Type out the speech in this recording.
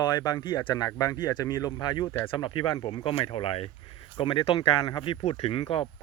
อยบางที่อาจจะหนักบางที่อาจจะมีลมพายุแต่สำหรับที่บ้านผมก็ไม่เท่าไหร่ก็ไม่ได้ต้องการนะครับที่พูดถึงก็